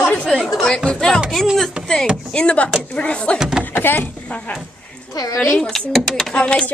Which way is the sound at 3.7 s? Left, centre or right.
Left.